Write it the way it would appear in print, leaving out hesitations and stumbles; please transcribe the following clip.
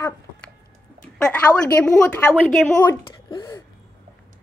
حاول game mode، حاول game mode.